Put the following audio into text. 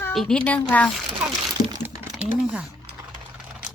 อีกนิดนึงค่ะ อีกนิดนึงค่ะ